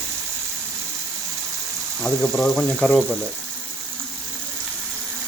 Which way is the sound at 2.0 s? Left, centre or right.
Centre.